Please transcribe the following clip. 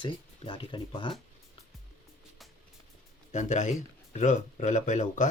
या ठिकाणी पहा. त्यानंतर आहे र, रला पहिला उकार.